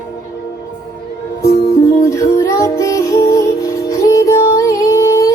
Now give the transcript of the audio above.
মধুরাতে হৃদয়ে।